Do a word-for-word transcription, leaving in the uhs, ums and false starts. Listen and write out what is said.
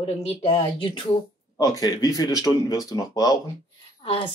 Oder mit äh, YouTube. Okay, wie viele Stunden wirst du noch brauchen? Äh,